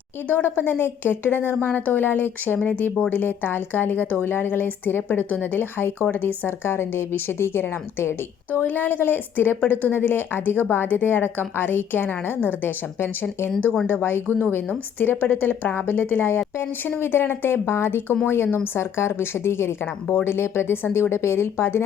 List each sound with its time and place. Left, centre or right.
0.3 s a woman's voice: left